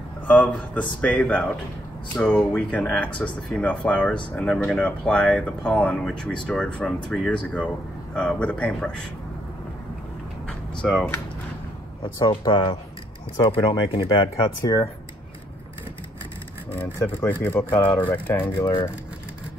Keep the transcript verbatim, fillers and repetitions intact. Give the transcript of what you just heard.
Of the spathe out so we can access the female flowers, and then we're gonna apply the pollen, which we stored from three years ago, uh, with a paintbrush. So let's hope, uh, let's hope we don't make any bad cuts here. And typically people cut out a rectangular